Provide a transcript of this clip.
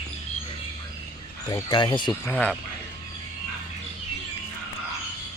แต่งกายให้สุภาพ